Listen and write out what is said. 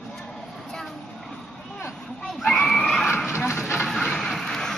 じゃん。